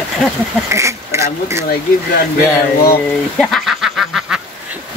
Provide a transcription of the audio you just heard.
Rambut mulai Gibran bewok.